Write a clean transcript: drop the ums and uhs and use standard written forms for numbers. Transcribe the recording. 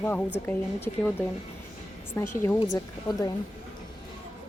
Два гудзика є, не тільки один. Значить, гудзик один.